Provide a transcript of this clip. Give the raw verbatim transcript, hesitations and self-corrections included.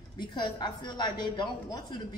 Because I feel like they don't want you to be.